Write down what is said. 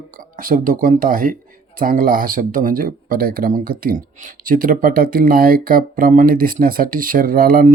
शब्द कोणता आहे? चांगला हा शब्द, म्हणजे पर्याय क्रमांक 3. चित्रपटातील नायकाप्रमाणे दिसण्यासाठी शरीराला.